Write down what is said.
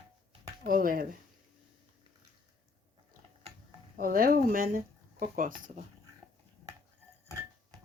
оливи. Олива у мене кокосова.